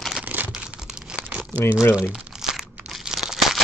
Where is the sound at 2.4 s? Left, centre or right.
Centre.